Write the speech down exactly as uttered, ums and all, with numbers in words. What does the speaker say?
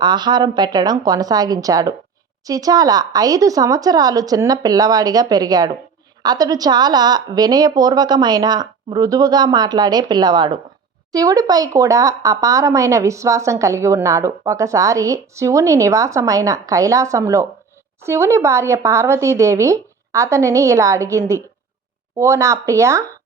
ఆహారం పెట్టడం కొనసాగించాడు. చిచాల ఐదు సంవత్సరాలు చిన్న పిల్లవాడిగా పెరిగాడు. అతడు చాలా వినయపూర్వకమైన, మృదువుగా మాట్లాడే పిల్లవాడు. శివుడిపై కూడా అపారమైన విశ్వాసం కలిగి ఉన్నాడు. ఒకసారి శివుని నివాసమైన కైలాసంలో శివుని భార్య పార్వతీదేవి అతనిని ఇలా అడిగింది. ఓ నా ప్రియా!